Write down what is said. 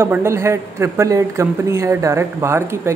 Bundle है, 888 company है, direct बाहर की।